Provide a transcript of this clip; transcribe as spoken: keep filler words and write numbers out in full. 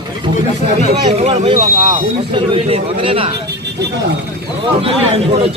ఒకరేనా?